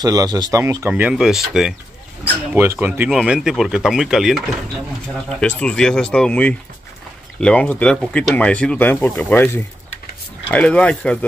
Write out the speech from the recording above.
Se las estamos cambiando, pues continuamente porque está muy caliente. Estos días ha estado muy... Le vamos a tirar poquito maicito también porque por ahí sí. Ahí les va, hijas de